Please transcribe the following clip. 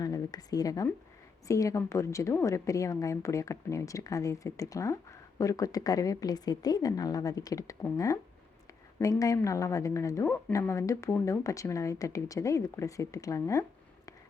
அளவுக்கு சீரகம். சீரகம் பொரிஞ்சதும் ஒரு பெரிய வெங்காயம் பொடியாக கட் பண்ணி வச்சுருக்கேன், அதையும் சேர்த்துக்கலாம். ஒரு கொத்து கருவேப்பிலை சேர்த்து இதை நல்லா வதக்கி எடுத்துக்கோங்க. வெங்காயம் நல்லா வதங்கினதும் நம்ம வந்து பூண்டும் பச்சை மிளகாயும் தட்டி வச்சதை இது கூட சேர்த்துக்கலாங்க.